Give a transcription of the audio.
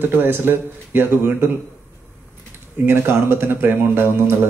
28 വയസ്സിൽ ഇയാൾക്ക് വീണ്ടും ഇങ്ങനെ കാണുമ്പോൾ തന്നെ പ്രേമം ഉണ്ടാകുന്നു എന്നുള്ള.